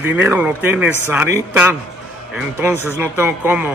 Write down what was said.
Dinero lo tiene Sarita, entonces no tengo cómo.